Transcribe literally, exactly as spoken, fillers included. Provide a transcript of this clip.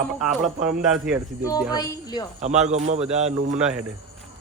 આપણા પરમદારથી હેડથી દે. તો ભાઈ લ્યો. અમારા ગામમાં બધા નુમના હેડે.